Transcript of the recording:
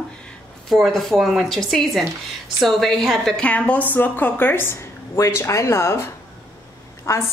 For the fall and winter season. So they had the Campbell slow cookers, which I love, on